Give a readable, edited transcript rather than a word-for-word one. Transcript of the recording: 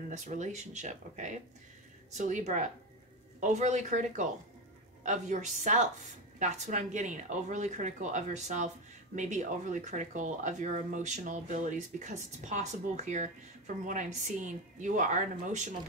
In this relationship, okay? So Libra, overly critical of yourself. That's what I'm getting. Overly critical of yourself, maybe overly critical of your emotional abilities, because it's possible here, from what I'm seeing, you are an emotional